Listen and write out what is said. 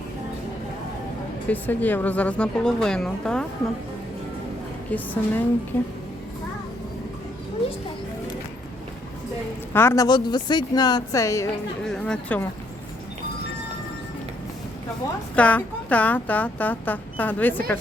50 євро зараз наполовину, так? Ну, такі синенькі. Гарно, от висить на цьому. Та. Дивись, яка.